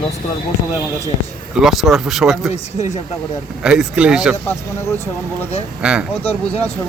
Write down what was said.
Loss করার পর সবাই আমার কাছে আসে। লস করার পর সবাই তো স্কেল হিসাবটা করে আর কি। স্কেলের হিসাব। 5 মনে করে 6 মণ বলে দেয়। হ্যাঁ। ও তো আর বুঝে না 6।